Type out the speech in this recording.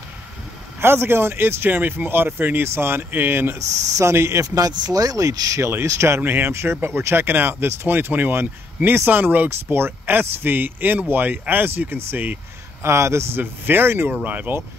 How's it going? It's Jeremy from AutoFair Nissan in sunny, if not slightly chilly, Stratham, New Hampshire, but we're checking out this 2021 Nissan Rogue Sport SV in white. As you can see, this is a very new arrival.